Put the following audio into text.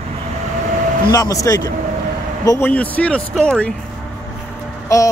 If I'm not mistaken. But when you see the story